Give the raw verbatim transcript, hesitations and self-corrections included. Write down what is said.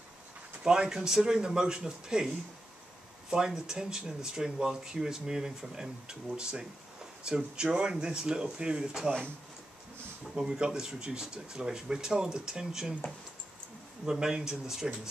By considering the motion of P, find the tension in the string while Q is moving from M towards C. So during this little period of time, when we've got this reduced acceleration, we're told the tension remains in the string. The